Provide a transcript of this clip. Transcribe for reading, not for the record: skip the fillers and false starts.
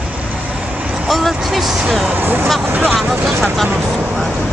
ყოველთვის უკმაყოფილო არასდროს არ წამოსულა.